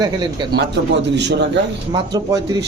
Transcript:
দেখালেন কেন? মাত্র 3500 টাকা। মাত্র 35।